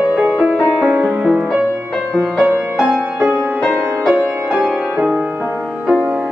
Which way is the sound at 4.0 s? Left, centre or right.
Centre.